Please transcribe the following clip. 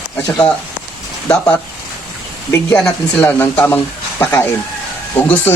At saka dapat bigyan natin sila ng tamang pakain. Kung gusto